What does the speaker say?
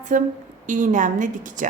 İğnemle dikeceğim.